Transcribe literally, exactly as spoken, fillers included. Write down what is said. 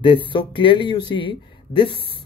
This. So clearly you see this.